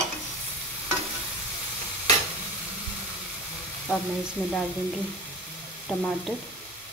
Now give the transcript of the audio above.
अब मैं इसमें डाल दूँगी टमाटर।